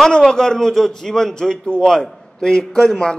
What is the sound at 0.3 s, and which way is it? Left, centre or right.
A man's voice, centre.